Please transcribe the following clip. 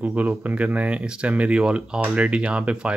Google open करना है। इस टाइम मेरी ऑलरेडी यहाँ पे फाइल।